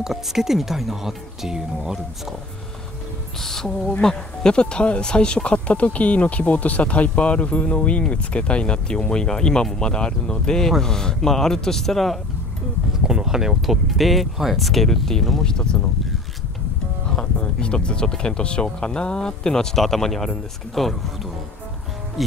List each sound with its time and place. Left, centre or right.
0.0 s speech: centre
3.3 s music: centre
4.0 s speech: centre
13.0 s speech: centre
17.1 s speech: left
19.8 s speech: centre